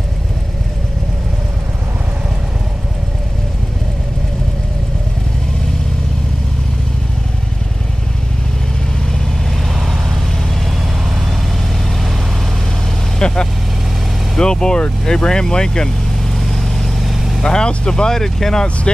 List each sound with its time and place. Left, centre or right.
13.2 s vehicle: centre
15.0 s speech: centre
16.3 s vehicle: centre
17.4 s speech: centre